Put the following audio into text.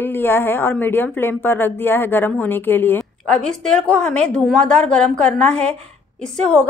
लिया है और मीडियम फ्लेम पर रख दिया है गर्म होने के लिए। अब इस तेल को हमें धुआंधार गर्म करना है। इससे होगा।